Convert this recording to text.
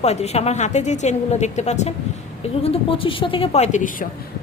3500। আমার হাতে যে চেনগুলো দেখতে পাচ্ছেন এগুলো কিন্তু 2500 থেকে 3500।